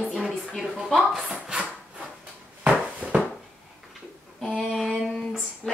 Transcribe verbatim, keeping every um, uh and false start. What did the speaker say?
In this beautiful box. And